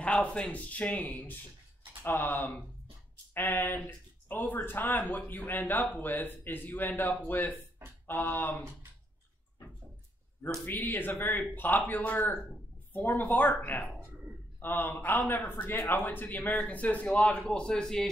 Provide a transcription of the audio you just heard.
How things change. And over time, what you end up with is graffiti is a very popular form of art now. I'll never forget, I went to the American Sociological Association.